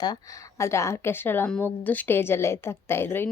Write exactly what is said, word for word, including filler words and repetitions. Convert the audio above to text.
ಆದರೆ ಆರ್ಕೆಸ್ಟ್ರಾ ಎಲ್ಲ ಮುಗಿದು ಸ್ಟೇಜಲ್ಲೇ ಎತ್ತಾಕ್ತಾಯಿದ್ರು.